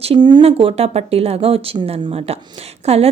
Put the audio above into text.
చిన్న గోటా పట్టీలాగా వచ్చిందనమాట. కలర్.